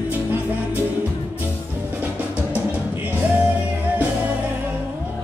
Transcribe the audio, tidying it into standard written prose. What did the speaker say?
I got you. Yeah.